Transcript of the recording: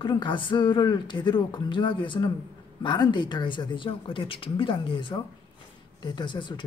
그런 가설을 제대로 검증하기 위해서는 많은 데이터가 있어야 되죠. 그 데이터 준비 단계에서 dataset을.